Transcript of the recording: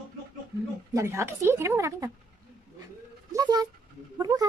La verdad que sí, tiene muy buena pinta. Gracias. Burbuja.